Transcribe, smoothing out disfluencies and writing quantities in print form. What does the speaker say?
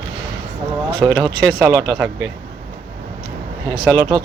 So এটা হচ্ছে সালোয়ারটা থাকবে। হ্যাঁ, সালোয়ারটা।